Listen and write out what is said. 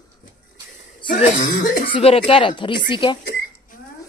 सुबह कह रहा था ऋषि के।